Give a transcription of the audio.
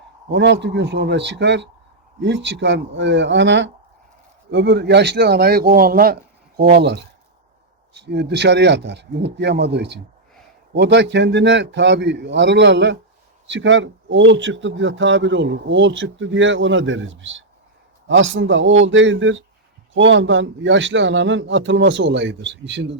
16 gün sonra çıkar. İlk çıkan ana öbür yaşlı anayı kovanla kovalar. Dışarıya atar yumurtlayamadığı için. O da kendine tabi arılarla çıkar. Oğul çıktı diye tabiri olur. Oğul çıktı diye ona deriz biz. Aslında oğul değildir. Kovandan yaşlı ananın atılması olayıdır. İşin